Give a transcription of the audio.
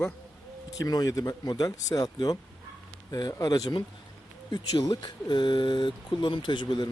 2017 model Seat Leon aracımın 3 yıllık kullanım tecrübelerimi.